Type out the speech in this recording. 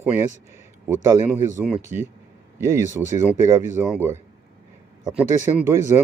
Conhece, vou estar lendo o resumo aqui. E é isso, vocês vão pegar a visão agora. Acontecendo 2 anos.